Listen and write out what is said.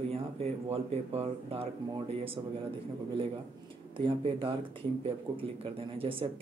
तो यहाँ पे wallpaper, dark mode ये सब वगैरह देखने को मिलेगा। तो यहाँ पे डार्क थीम पे आपको क्लिक कर देना है। जैसे आप